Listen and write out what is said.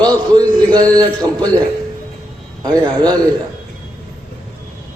दिवाळखोरीत निघालेल्या कंपन्या आणि अडाणीला.